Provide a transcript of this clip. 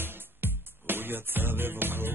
הוא יצא בבוקרו.